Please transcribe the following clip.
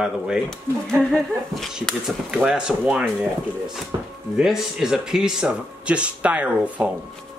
By the way, she gets a glass of wine after this. This is a piece of just styrofoam.